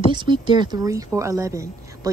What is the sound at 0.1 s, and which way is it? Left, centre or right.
Speech, centre.